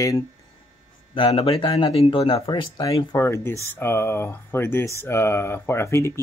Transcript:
Nabalitaan natin to na first time for a Filipino.